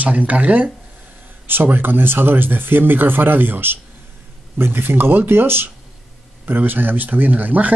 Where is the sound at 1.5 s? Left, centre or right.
Right.